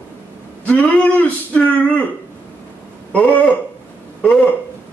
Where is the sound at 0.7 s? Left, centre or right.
Centre.